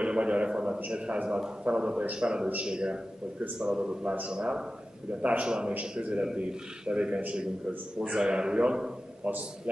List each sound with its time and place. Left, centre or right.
0.0 s a man's voice: right
5.2 s a man's voice: right